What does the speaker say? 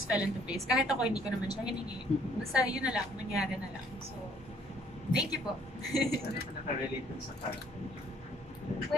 Fell into place. Kahit ako, hindi ko naman siya hiningi. Basta yun na lang, nangyari na lang. So, thank you po. Sana ka nakarelate dun sa character niya?